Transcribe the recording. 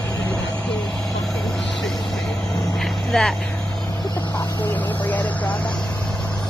That partially inebriated driver.